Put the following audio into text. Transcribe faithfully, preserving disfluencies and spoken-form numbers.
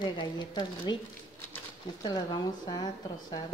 De galletas Ritz. Estas las vamos a trozar.